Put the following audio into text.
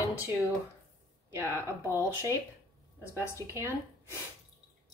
Into, yeah, a ball shape as best you can.